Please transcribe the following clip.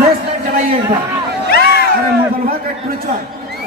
Flash light जलाइए एक बार। अरे मोबाइलवा का।